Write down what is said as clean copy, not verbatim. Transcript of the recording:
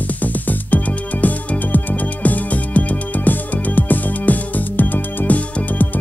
(no speech)